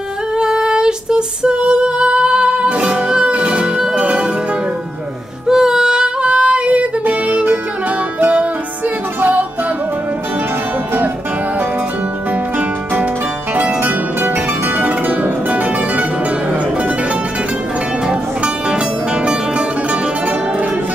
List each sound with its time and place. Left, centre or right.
0.4 s female singing: centre
3.3 s music: right
5.5 s female singing: centre
7.1 s music: right
13.6 s music: right